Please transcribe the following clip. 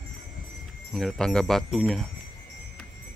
Ini ada tangga batunya.